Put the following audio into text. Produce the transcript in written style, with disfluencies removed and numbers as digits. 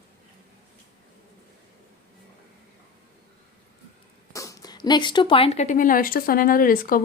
Next point cutting ಮೇಲೆ ನಾವು ಎಷ್ಟು ಸೊನ್ನೆನಾದ್ರು ಇಳಿಸ್ಕೋಬೋದು.